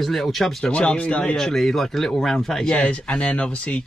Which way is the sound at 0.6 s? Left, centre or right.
Left.